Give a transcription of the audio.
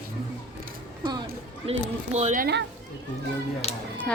બોલો ના. તું બોલ.